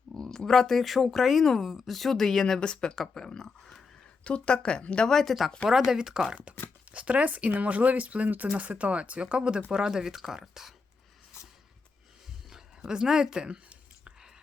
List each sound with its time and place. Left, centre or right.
0.2 s speech: centre
4.2 s speech: left
5.0 s speech: centre
5.9 s speech: centre
6.9 s speech: right; by 10.8 s centre
12.5 s a sound: centre